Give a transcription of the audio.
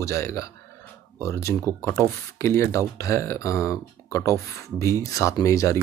जाएगा। और जिनको कट ऑफ के लिए डाउट है, कट ऑफ भी साथ में ही जारी।